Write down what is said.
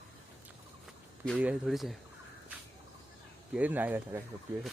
পিয়ারি গাছে ধরেছে, পিয়ারি নাই গাছে, পিয়ারি।